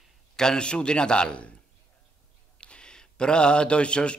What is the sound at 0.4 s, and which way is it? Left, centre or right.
Mantra, centre.